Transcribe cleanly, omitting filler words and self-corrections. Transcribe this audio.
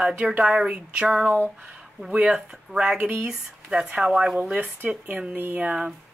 Dear Diary journal with Raggedies. That's how I will list it in the